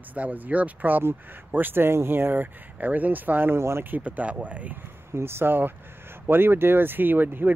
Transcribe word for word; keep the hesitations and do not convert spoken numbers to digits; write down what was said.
That was Europe's problem. We're staying here. Everything's fine. We want to keep it that way. And so what he would do is he would he would.